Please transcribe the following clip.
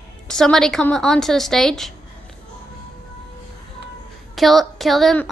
Somebody come onto the stage. Kill them.